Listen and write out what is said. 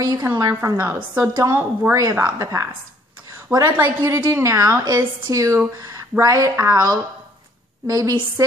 You can learn from those. So don't worry about the past. What I'd like you to do now is to write out maybe